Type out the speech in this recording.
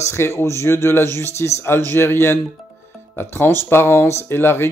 Serait aux yeux de la justice algérienne la transparence et la